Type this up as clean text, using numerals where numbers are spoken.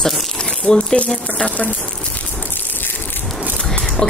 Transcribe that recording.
खोलते हैं फटाफट।